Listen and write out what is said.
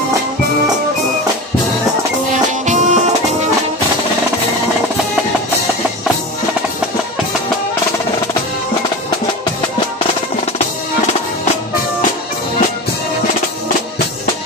(no speech)